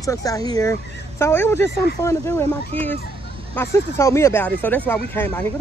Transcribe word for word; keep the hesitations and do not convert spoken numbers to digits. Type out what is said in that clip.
Trucks out here. So it was just something fun to do. And my kids, my sister told me about it, so that's why we came out here.